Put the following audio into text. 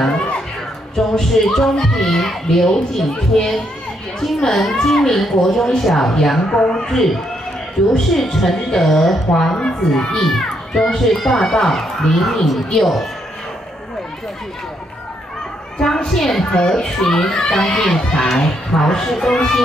中视中平刘景天，金门金陵国中小杨公志，竹市承德黄子义，中视大道林敏佑，张宪和群张俊才，桃市东兴。